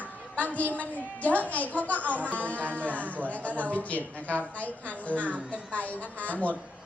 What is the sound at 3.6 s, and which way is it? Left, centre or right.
A woman's voice, left.